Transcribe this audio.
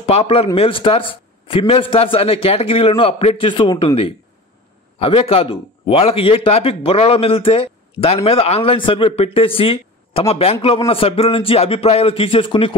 Popular male stars, female stars అనే కేటగిరీలను update చేస్తూ ఉంటుంది. అవే కాదు, వాళ్ళకి ఏ టాపిక్ బుర్రలో మెదిలితే దాని మీద ఆన్లైన్ సర్వే పెట్టేసి తమ బ్యాంకులో ఉన్న సభ్యుల నుంచి అభిప్రాయాలు తీసేసుకుని.